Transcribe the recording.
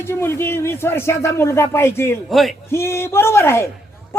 मुलगी 20 वर्षाचा मुलगा पाहिजे. होय. ही बरोबर आहे.